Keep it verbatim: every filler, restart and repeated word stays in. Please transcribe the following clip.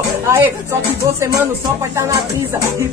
Aê, só que você, mano, só pode tá na brisa.